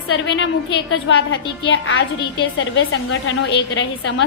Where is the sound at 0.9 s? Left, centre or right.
Left.